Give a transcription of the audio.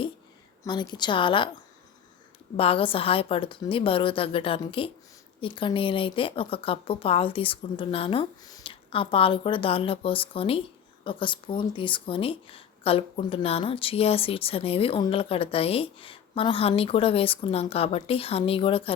మనకి చాలా బాగా సహాయపడుతుంది బరువు తగ్గటానికి. ఇక్కడ నేనైతే ఒక కప్పు పాలు తీసుకుంటున్నాను. ఆ పాలు కూడా దానిలో పోసుకొని ఒక స్పూన్ తీసుకొని కలుపుకుంటున్నాను. చియా సీడ్స్ అనేవి ఉండలు కడతాయి. మనం హనీ కూడా వేసుకున్నాం కాబట్టి హనీ కూడా.